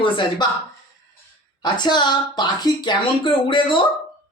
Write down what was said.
বসে আছি। বাহ, আচ্ছা পাখি কেমন করে উড়ে গো?